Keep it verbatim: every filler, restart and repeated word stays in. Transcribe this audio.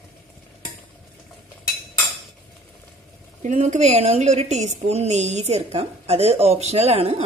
പിന്നെ നമുക്ക് വേണമെങ്കിൽ ഒരു ടീസ്പൂൺ നെയ്യ് ചേർക്കാം, അത് ഓപ്ഷണലാണ്.